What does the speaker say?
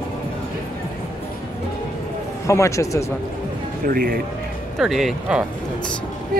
How much is this one? 38. 38. Oh, that's...